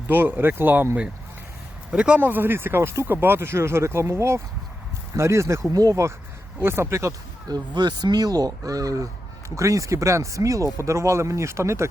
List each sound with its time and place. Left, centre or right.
0.1 s speech: right
1.9 s speech: centre; by 5.7 s right
5.7 s speech: right
6.6 s speech: right
7.4 s speech: right